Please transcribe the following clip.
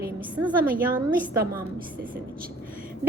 Ama yanlış zamanmış sizin için.